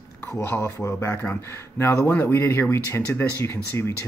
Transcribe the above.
Cool holofoil background. Now the one that we did here, we tinted this. You can see we